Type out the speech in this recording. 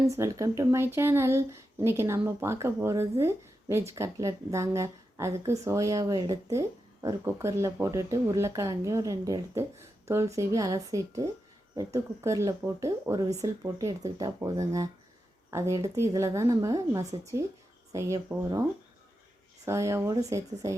Welcome to my channel. இன்றைக்கி நம்ம பார்க்க போகிறது வெஜ் கட்லட் தாங்க. அதுக்கு சோயாவை எடுத்து ஒரு குக்கரில் போட்டுட்டு உருளைக்கிழங்கையும் ரெண்டு எடுத்து தோல் சீவி அலசிட்டு எடுத்து குக்கரில் போட்டு ஒரு விசில் போட்டு எடுத்துக்கிட்டால் போதுங்க. அதை எடுத்து இதில் தான் நம்ம மசிச்சு செய்ய போகிறோம். சோயாவோடு சேர்த்து செய்ய.